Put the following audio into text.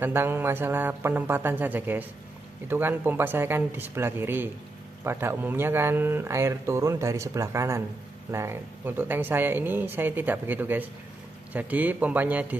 Tentang masalah penempatan saja guys. Itu kan pompa saya kan di sebelah kiri. Pada umumnya kan air turun dari sebelah kanan. Nah, untuk tank saya ini saya tidak begitu guys. Jadi pompanya di